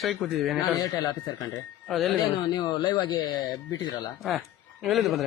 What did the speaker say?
Strike ಕೂತಿದ್ದೀವಿ. ನಾನು Airtel officer ಕಣ್ರಿ. ಹೌದು, ಎಲ್ಲಿಂದ? ಅದೇನು ನೀವು ಲೈವ್ ಆಗಿ ಬಿಟ್ಟಿದ್ರಲ್ಲ. ಹಾಂ, ನೀವು ಎಲ್ಲಿಂದ ಬಂದ್ರಿ?